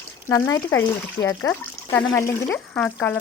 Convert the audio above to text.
നന്നായിട്ട് കഴുകി വൃത്തിയാക്കുക. കാരണം അല്ലെങ്കിൽ ആ കളർ.